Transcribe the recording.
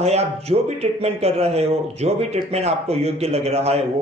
है। आप जो भी ट्रीटमेंट कर रहे हो, जो भी ट्रीटमेंट आपको योग्य लग रहा है वो।